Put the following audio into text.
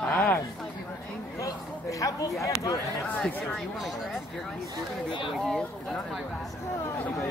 Have both hands on it. If you're gonna do it the way he is, because not everyone has that.